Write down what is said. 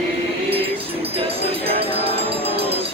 Κι όσο για νόμος.